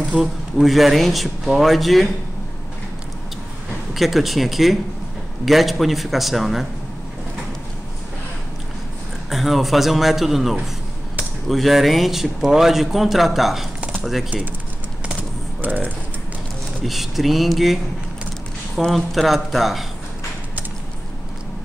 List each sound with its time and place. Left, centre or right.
0.2 s speech: centre
3.9 s speech: centre
9.3 s speech: centre
15.6 s speech: right
16.8 s speech: centre
18.9 s speech: centre